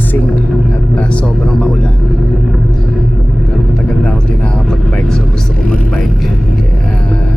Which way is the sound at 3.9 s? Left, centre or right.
Centre.